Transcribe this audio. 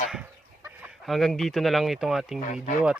Hanggang dito na lang itong ating video at